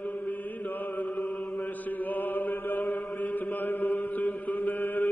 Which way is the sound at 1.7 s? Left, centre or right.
Left.